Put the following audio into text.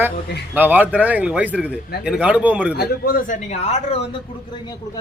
நான் வாழ்த்துறேன். எங்களுக்கு வயசு இருக்குது, எனக்கு அனுபவம் இருக்குது. அது போதும் சார். நீங்க ஆர்டர் வந்து கொடுக்குறீங்க.